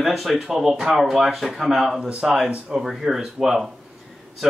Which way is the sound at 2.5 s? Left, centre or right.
Right.